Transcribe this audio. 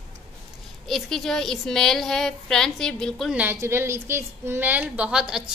इसकी जो स्मेल है फ्रेंड्स, ये बिल्कुल नेचुरल, इसकी स्मेल बहुत अच्छी।